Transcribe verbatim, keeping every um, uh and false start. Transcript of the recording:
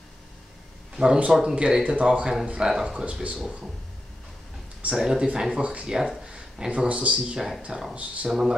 Warum sollten Gerätetaucher einen Freitauchkurs besuchen? Das ist relativ einfach erklärt, einfach aus der Sicherheit heraus. Sie haben einen